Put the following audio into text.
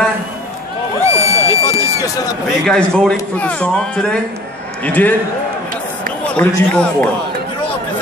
Are you guys voting for the song today? You did? What did you vote for?